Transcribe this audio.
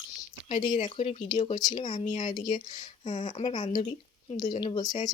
আর এদিকে দেখো একটু ভিডিও করছিলাম আমি, আর এদিকে আমার বান্ধবী দুজনে বসে আছে।